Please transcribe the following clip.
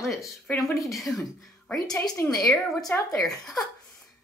Loose. Freedom, what are you doing? Are you tasting the air? What's out there?